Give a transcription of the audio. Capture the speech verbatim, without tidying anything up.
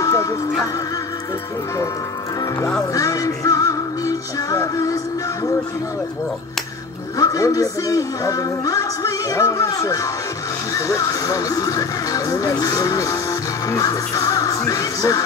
Because it's time to take over Lollywood, baby. That's right. Morris Hollis world. We're living it, loving it, and I want to show you she's the richest mamacita in the next ten years. Music, C Ds, merch.